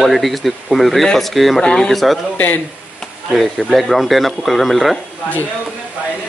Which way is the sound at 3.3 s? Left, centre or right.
Centre.